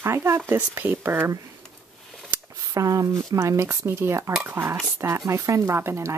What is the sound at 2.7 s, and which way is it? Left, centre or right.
Speech, right.